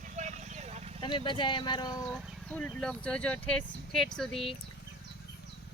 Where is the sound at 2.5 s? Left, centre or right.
Centre.